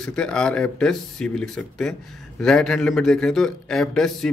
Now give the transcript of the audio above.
सकते हैं R F dash C भी लिख सकते हैं। Right hand limit देख रहे हैं तो F dash C.